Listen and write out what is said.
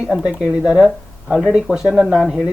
ಅಂತ ಕೇಳಿದ್ದಾರೆ. Already question ನಾನು ಹೇಳಿ.